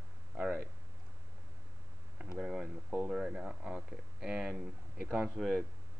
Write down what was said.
Alright, I'm gonna go in the folder right now. Okay, and it comes with